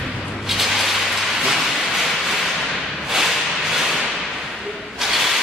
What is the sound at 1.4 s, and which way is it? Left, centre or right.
Train, centre.